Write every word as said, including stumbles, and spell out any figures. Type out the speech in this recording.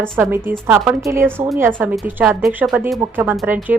समिती स्थापन केली असून या समितीच्या अध्यक्षपदी मुख्यमंत्र्यांचे.